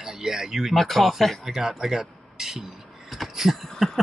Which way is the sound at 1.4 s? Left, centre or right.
Centre.